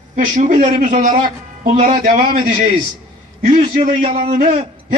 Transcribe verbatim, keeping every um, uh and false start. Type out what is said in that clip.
Ve şubelerimiz olarak bunlara devam edeceğiz. Yüz yılın yalanını